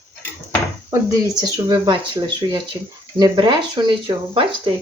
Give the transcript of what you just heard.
От дивіться, щоб ви бачили, що я чи не брешу нічого. Бачите,